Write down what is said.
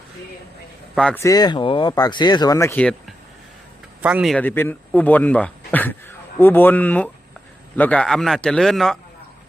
ปากเซโอ้ปากเซสวรรณเขต ฟังนี่ก็สิเป็นอุบลบ่ อุบล แล้วก็อำนาจเจริญเนาะ